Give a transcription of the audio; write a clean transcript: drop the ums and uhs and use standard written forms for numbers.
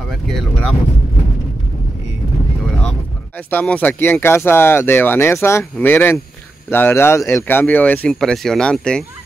A ver qué logramos y lo grabamos. Estamos aquí en casa de Vanessa. Miren, la verdad el cambio es impresionante.